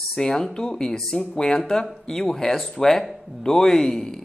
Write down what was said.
150 e o resto é 2.